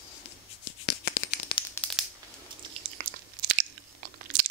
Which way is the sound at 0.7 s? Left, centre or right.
Left.